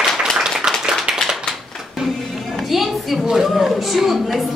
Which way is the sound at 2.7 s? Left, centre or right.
Centre.